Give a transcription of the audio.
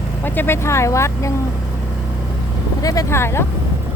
ว่าจะไปถ่ายวัดยัง ไม่ได้ไปถ่ายแล้ว